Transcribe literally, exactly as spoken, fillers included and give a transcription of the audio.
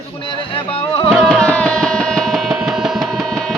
బావో.